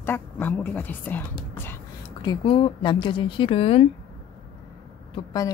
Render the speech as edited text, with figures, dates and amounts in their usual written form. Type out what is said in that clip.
딱 마무리가 됐어요. 자, 그리고 남겨진 실은 돗바늘.